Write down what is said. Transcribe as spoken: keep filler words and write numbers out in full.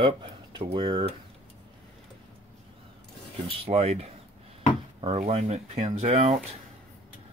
Up to where we can slide our alignment pins out.